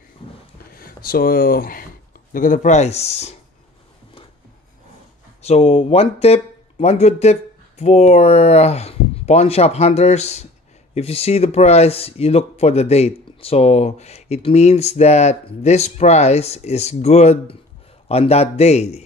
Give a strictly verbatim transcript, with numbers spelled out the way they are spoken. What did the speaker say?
So look at the price. So one tip, one good tip for uh, pawn shop hunters, if you see the price, you look for the date. So it means that this price is good on that day.